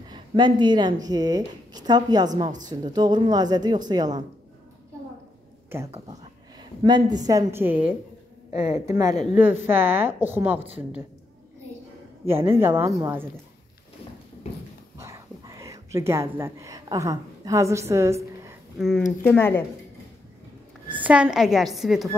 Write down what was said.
Mən deyirəm ki, kitab yazmaq üçündür. Doğru mülahizədir yoxsa yalan? Yalan. Gəl qabağa. Mən desəm ki, deməli, lövhə oxumaq üçündür. Xeyr. Yəni yalan mülahizədir. Gəldilər. Aha, hazırsınız. Deməli, sən əgər svetofor